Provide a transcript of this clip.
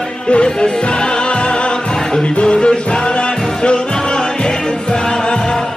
ריבונו של עולם.